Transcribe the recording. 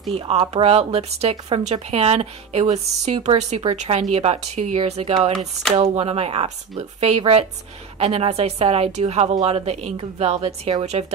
The Opera lipstick from Japan. It was super, super trendy about 2 years ago, and it's still one of my absolute favorites. And then, as I said, I do have a lot of the Ink Velvets here, which I've